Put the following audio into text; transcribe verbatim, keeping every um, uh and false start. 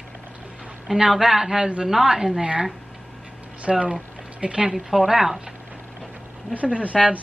And now that has the knot in there, so it can't be pulled out. Looks like this is sad.